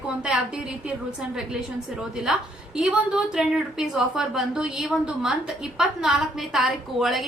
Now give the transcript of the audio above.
ಅಂತ ಯಾವುದೇ ರೀತಿ rules and regulations ಇರೋದಿಲ್ಲ. ಈ ಒಂದು ₹300 ಆಫರ್ ಬಂದು ಈ ಒಂದು ಮಂತ್ 24ನೇ ತಾರೀಕು ಒಳಗೆ.